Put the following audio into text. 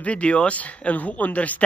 Videos and who understand.